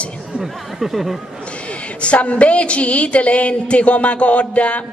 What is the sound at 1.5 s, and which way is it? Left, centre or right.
A woman's voice, left.